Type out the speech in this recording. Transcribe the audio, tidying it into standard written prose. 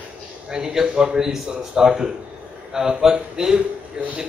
And he got very sort of startled. But they